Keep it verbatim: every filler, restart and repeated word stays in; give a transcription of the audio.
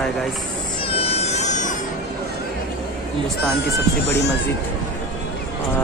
Guys, Hindustan की सबसे बड़ी मस्जिद।